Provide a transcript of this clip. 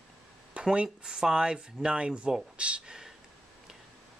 0.59 volts.